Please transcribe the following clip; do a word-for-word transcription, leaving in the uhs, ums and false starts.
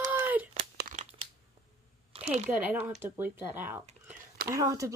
Okay, good. I don't have to bleep that out. I don't have to.